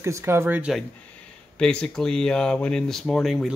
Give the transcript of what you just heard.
Coverage. I basically went in this morning. We